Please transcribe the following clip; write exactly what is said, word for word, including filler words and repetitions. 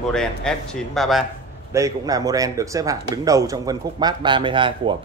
Model S chín ba ba. Đây cũng là model được xếp hạng đứng đầu trong phân khúc bass ba mươi hai của.